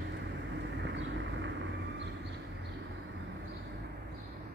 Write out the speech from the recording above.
(no speech)